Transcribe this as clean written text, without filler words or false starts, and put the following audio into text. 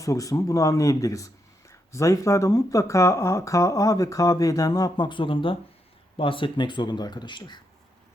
Sorusu mu? Bunu anlayabiliriz. Zayıflarda mutlaka KA ve KB'den ne yapmak zorunda? Bahsetmek zorunda arkadaşlar.